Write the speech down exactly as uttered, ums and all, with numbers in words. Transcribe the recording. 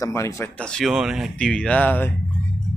Manifestaciones, actividades.